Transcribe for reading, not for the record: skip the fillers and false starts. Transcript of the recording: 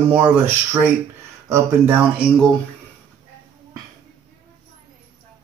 More of a straight up and down angle.